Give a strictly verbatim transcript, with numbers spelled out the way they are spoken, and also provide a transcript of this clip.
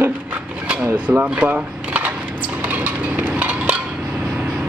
To jest lampa.